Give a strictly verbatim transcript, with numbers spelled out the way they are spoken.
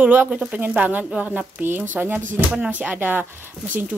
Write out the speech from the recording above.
Dulu aku itu pengen banget warna pink, soalnya di sini kan masih ada mesin cuci.